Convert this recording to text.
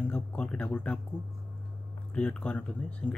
Up కాల్కి double టాప్కు reject call ఉంటుంది. Single.